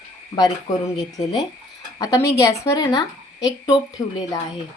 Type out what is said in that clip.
बारीक करून घेतलेलं आहे. आता मी गॅसवर आहे ना एक टोप ठेवलेला आहे.